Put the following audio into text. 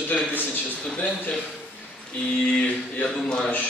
4 тисячі студентів, і я думаю, що